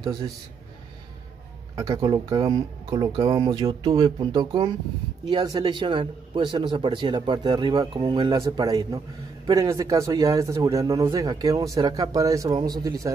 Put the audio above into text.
Entonces acá colocábamos youtube.com y al seleccionar pues se nos aparecía en la parte de arriba como un enlace para ir, ¿no? Pero en este caso ya esta seguridad no nos deja. ¿Qué vamos a hacer acá? Para eso vamos a utilizar